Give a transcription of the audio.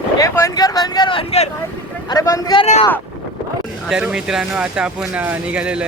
हे बंद कर, बंद कर, बंद कर, अरे बंद कर ना. तर मित्रांनो, आता आपण निघालेलो.